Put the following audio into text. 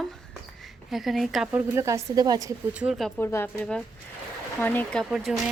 এখন এই কাপড়গুলো কাচতে দেবো। আজকে প্রচুর কাপড়, বাপরে বাপ, অনেক কাপড় জমে।